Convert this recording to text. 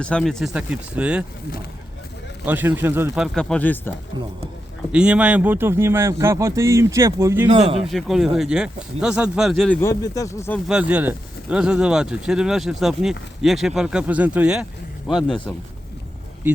Samiec jest taki pstry. 80 zł, parka parzysta. No. I nie mają butów, nie mają kapoty i im ciepło, nie widać, żeby się koliły, nie? To są twardziele, gołębie też są twardziele. Proszę zobaczyć, 17 stopni, jak się parka prezentuje? Ładne są.